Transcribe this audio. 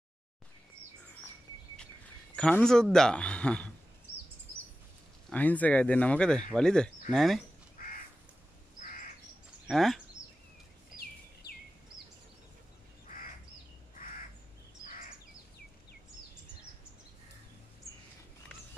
කන් සුද්දා. අහිංසකයි දෙන්න මොකද? වලිද? නෑනේ. ඈ?